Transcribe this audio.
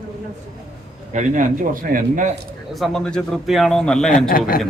കഴിഞ്ഞ 5 വർഷം എന്നെ സംബന്ധിച്ച് തൃപ്തിയാണോ എന്നല്ല ഞാൻ ചോദിക്കുന്നത്.